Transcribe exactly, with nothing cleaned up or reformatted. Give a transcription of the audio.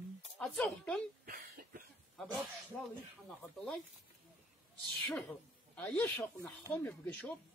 Аҵыхәтәан абра ԥшӡала ишәҳәан ахатәалак сшәыҳәо, аишәаҟны ҳхы мҩаԥгашьоуп.